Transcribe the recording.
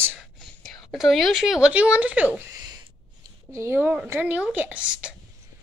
Little Yoshi, what do you want to do? You're the new guest.